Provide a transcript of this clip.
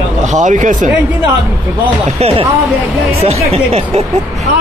Harikasın. Ben yine abimsin valla. Abi gel ekmek yemişsin.